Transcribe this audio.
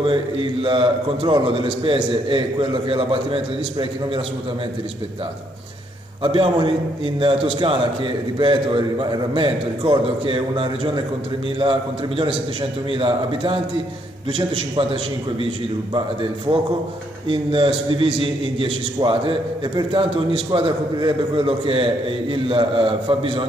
Il controllo delle spese e quello che è l'abbattimento degli sprechi non viene assolutamente rispettato. Abbiamo in Toscana, che ripeto e rammento, ricordo che è una regione con 3.700.000 abitanti, 255 vigili del fuoco, suddivisi in 10 squadre, e pertanto ogni squadra coprirebbe quello che è il fabbisogno.